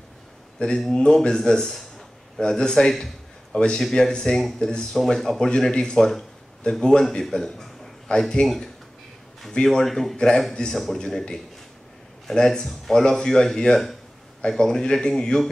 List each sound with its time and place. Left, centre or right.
0.6 s a man's voice: centre
9.5 s speech: centre